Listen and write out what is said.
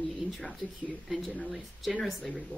You interrupt a queue and generously reward.